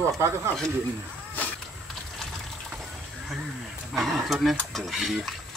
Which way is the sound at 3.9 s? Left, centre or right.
Centre.